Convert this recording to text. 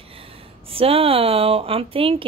So I'm thinking.